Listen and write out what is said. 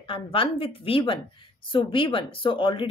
And one with V1. So V1, so already